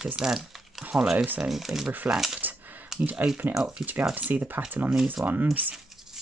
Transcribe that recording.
Because they're hollow, so they reflect. You need to open it up for you to be able to see the pattern on these ones.